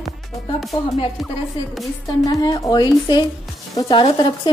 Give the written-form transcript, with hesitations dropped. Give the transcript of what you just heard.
तो कप को हमें अच्छी तरह से ग्रीस करना है ऑयल से। तो चारों तरफ से।